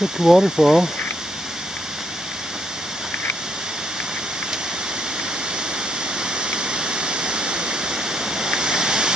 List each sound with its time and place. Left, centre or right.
0.2 s speech: centre
6.3 s waterfall: right